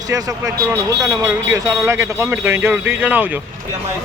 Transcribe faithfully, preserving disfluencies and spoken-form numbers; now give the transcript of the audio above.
Share, subscribe કરવાનું ભૂલતા નહીં. મારો વિડીયો સારો લાગે તો કમેન્ટ કરીને જરૂરથી જણાવજો.